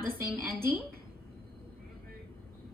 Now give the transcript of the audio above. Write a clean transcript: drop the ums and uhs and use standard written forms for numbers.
The same ending.